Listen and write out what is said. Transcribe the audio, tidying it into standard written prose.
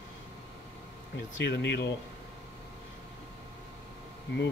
You can see the needle moving.